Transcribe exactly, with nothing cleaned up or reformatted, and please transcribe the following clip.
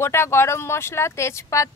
গোটা গরম মশলা, তেজপাতা।